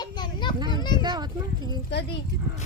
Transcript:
नाही, ते गावात नव्हती. कधी?